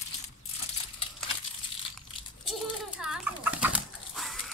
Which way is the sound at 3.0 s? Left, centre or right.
Centre.